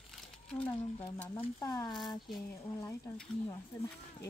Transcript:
Nó đang rồi mà mắm ta thì ô lấy cho nhiều xí mà.